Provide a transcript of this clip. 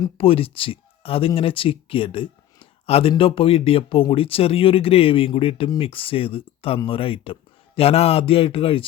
പൊരിച്ച് അതിങ്ങനെ ചിക്കിയിട്ട് അതിന്റെ ഒപ്പം ഇടിയപ്പവും കൂടി ചെറിയൊരു ഗ്രേവിയും കൂടി ഇട്ട് മിക്സ് ചെയ്ത് തന്നൊരു ഐറ്റം ഞാൻ ആദ്യമായിട്ട് കഴിച്ച.